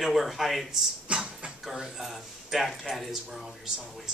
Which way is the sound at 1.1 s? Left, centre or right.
Centre.